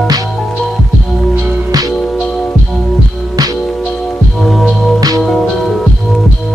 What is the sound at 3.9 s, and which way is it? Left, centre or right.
Music, centre.